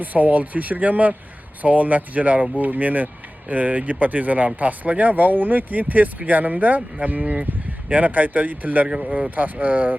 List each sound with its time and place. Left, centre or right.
0.0 s speech: right
8.9 s speech: right
9.3 s speech: right